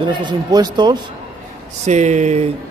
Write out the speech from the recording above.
De nuestros impuestos se